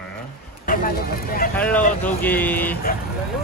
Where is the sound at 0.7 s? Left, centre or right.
Left.